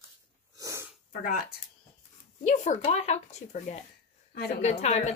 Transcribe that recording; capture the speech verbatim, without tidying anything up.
Forgot. You forgot? How could you forget? It's a good I don't know. time.